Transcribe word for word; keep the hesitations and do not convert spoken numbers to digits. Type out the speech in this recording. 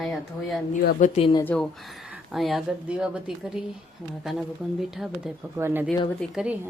અહીંયા ધોયા ને દીવાબત્તીને જો અહીંયા આગળ દીવાબત્તી કરી, કાના ભગવાન બેઠા, બધા ભગવાનને દીવાબત્તી કરી.